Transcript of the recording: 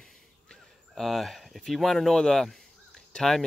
If you want to know the timing